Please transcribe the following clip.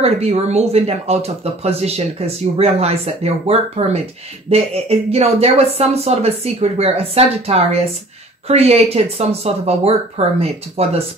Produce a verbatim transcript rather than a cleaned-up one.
Going to be removing them out of the position because you realize that their work permit, they, you know, there was some sort of a secret where a Sagittarius created some sort of a work permit for this.